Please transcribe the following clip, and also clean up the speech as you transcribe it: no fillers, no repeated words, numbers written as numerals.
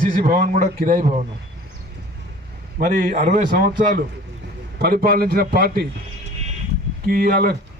భవన్ కూడా కిరాయి భవనం. మరి 60 సంవత్సరాలు పరిపాలించిన పార్టీకి ఇవాళ.